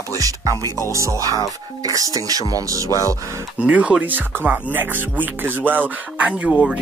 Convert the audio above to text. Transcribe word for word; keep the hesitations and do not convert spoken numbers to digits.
And we also have Extinction ones as well. New hoodies come out next week as well, and you already